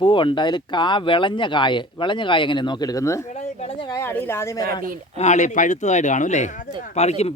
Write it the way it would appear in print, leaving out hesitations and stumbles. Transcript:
പൂവുണ്ട്. അതിൽ വിളഞ്ഞ കായ എങ്ങനെയാണ് നോക്കിയെടുക്കുന്നത്? വിളഞ്ഞ കായ അടിയിൽ ആദ്യമേ കാണും. ആളി പഴുത്തതായിട്ട് കാണും അല്ലേ? പറിക്കും.